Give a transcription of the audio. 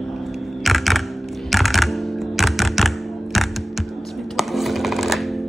It's my toast.